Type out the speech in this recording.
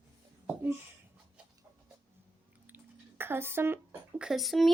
Kasım.